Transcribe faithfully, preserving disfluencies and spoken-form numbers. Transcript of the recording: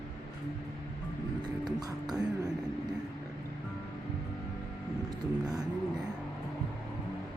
이렇게 좀 가까이 해놔야겠네. 좀 아닌데.